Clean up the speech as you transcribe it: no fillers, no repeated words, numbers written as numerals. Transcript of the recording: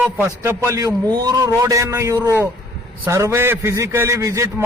First of all ಇವು ಮೂರು road ಏನು ಇವರು survey physically visit.